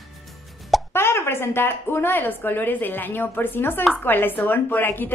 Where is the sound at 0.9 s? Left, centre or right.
Left.